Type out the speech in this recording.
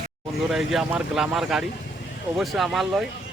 বন্ধুরা, এই যে আমার গ্ল্যামার গাড়ি, অবশ্যই আমার লয়।